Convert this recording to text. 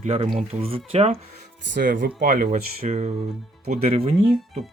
Для ремонту взуття. Це випалювач по деревині, тобто.